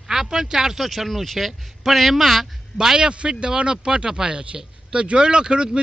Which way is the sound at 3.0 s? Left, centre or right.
Right.